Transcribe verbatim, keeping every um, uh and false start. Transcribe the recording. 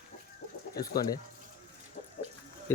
చూసుకోండి.